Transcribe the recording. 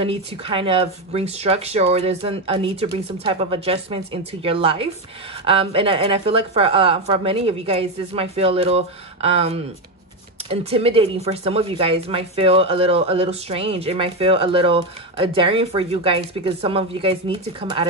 A need to kind of bring structure, or there's a need to bring some type of adjustments into your life. And I feel like for many of you guys, this might feel a little intimidating for some of you guys. It might feel a little strange. It might feel a little daring for you guys, because some of you guys need to come out